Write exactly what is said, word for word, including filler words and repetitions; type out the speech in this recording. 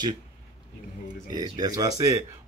You can hold his arm Yeah, that's what I said.